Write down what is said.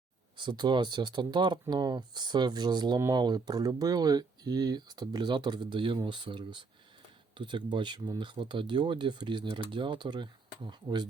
Ситуація стандартна, все вже зламали, пролюбили і стабілізатор віддаємо у сервіс. Тут, як бачимо, не хватає діодів, різні радіатори. О, ось.